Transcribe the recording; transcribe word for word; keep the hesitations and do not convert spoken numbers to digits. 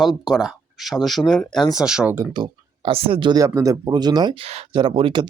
Solve করা সাজেশনের answer সহ কিন্তু আছে। যদি আপনাদের প্রয়োজন হয়, যারা পরীক্ষা।